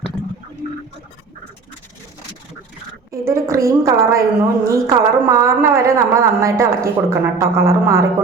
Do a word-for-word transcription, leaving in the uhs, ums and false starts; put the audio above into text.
ഇതൊരു ക്രീം കളറായിരുന്നു. ഇനി ഈ കളറ് മാറണ വരെ നമ്മൾ നന്നായിട്ട് ഇളക്കി കൊടുക്കണം കേട്ടോ. കളറ് മാറിക്കൊണ്ട്.